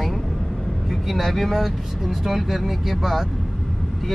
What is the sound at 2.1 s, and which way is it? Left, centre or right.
Speech, centre.